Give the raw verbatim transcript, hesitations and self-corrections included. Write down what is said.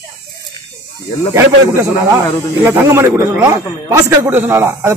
எடப்பாடி கூட்ட சொன்னாரா, இல்ல தங்கமணி கூட்ட சொன்னாரா, பாஸ்கர் கூட்ட சொன்னாரா? அதை.